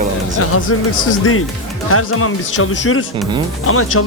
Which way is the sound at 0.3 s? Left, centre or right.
Left.